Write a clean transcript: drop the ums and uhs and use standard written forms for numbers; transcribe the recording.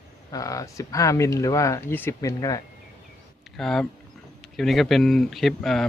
15 มิลหรือว่า 20 มิลก็ได้ ครับ คลิปนี้ก็เป็นคลิป